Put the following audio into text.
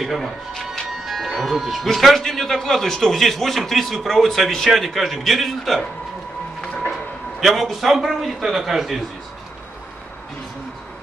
Вы же каждый день мне докладываете, что здесь 8:30 вы проводите совещание каждый день. Где результат? Я могу сам проводить тогда каждый день здесь.